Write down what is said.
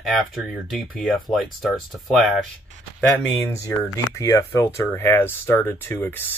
After your DPF light starts to flash, that means your DPF filter has started to